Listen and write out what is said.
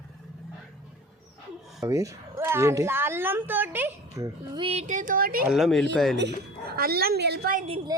వీర్ ఏంటి? అల్లం తోటి వీటితోటి. అల్లం, ఎల్లిపాయలు ఇవి. అల్లం, ఎల్లిపాయ దీంట్లో.